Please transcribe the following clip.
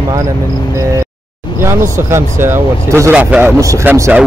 معانا من يعني نص 5 أول 6. تزرع في نص 5.